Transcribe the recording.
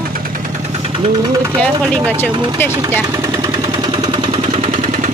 Lub thiab Huab Lis nkawd tseem mus tej sib cav.